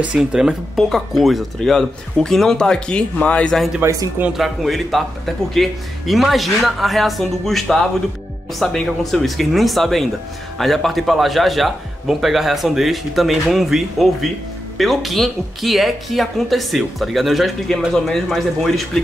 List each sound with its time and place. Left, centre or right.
0.0 s speech: centre
0.7 s a man's voice: centre
3.8 s speech: right
4.4 s a man's voice: centre